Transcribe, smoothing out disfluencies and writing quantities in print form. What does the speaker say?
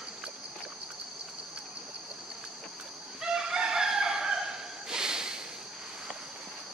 (no speech)